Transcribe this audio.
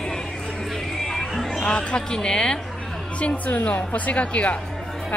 あ、牡蠣ね。新通の干し柿が。